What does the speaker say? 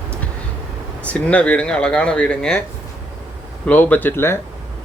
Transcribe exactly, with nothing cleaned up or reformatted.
சின்ன வீடுங்க, அழகான வீடுங்க, லோ பட்ஜெட்டில்.